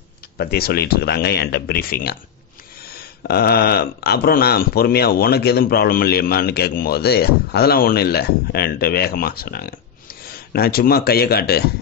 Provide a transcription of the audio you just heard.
பற்றி சொல்லிகிட்டு இருக்கிறாங்க என்கிட்ட ப்ரீஃபிங்காக. அப்புறம் நான் பொறுமையாக உனக்கு எதுவும் ப்ராப்ளம் இல்லையம்மான்னு கேட்கும்போது அதெல்லாம் ஒன்றும் இல்லை என்கிட்ட வேகமாக சொன்னாங்க. நான் சும்மா கையை காட்டு.